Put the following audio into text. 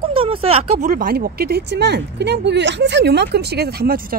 담았어요. 아까 물을 많이 먹기도 했지만 그냥 뭐 항상 요만큼씩 해서 담아주잖아요.